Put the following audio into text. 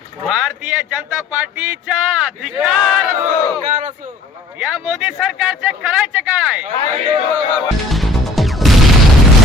भारतीय जनता पार्टीचा धिक्कार असो. या मोदी सरकारचे करायचे काय?